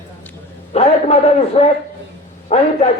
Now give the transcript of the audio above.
हा एक माझा विश्वास आणि त्याच्या.